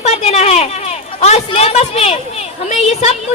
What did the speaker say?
पर देना है और सिलेबस में हमें ये सब।